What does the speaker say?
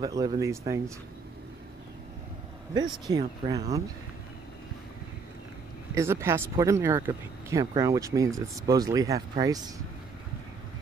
That live in these things. This campground is a Passport America campground, which means it's supposedly half price.